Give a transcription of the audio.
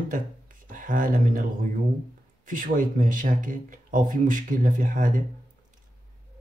عندك حالة من الغيوم، في شوية مشاكل أو في مشكلة في حاجة.